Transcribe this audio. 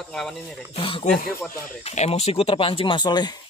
Ngelawan ini, Re. Aku Dia kuat banget, Re. Emosiku terpancing, Mas Soleh.